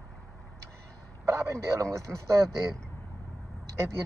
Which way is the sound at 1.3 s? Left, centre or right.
Right.